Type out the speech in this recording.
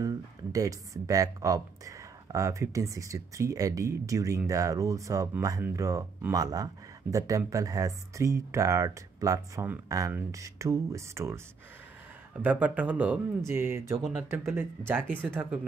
Dates back of 1563 AD during the rules of Mahendra Mala. The temple has three tiered platform and two stores. ব্যাপারটা হলো যে জগন্নাথ টেম্পলে যা কিছু থাকুক।